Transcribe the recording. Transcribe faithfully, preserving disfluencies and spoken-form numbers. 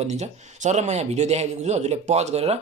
गरिदिन्छ। सर म यहाँ भिडियो देखाइदिएको छु, हजुरले पज गरेर।